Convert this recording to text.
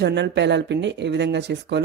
జొన్నల పేలాల పిండి ఏ విధంగా చేసుకోవాలో.